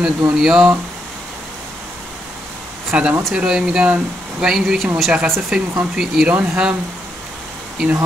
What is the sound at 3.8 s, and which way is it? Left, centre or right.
Speech, right.